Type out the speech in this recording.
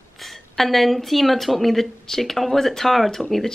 And then Tima taught me the chicken, oh, was it Tara taught me the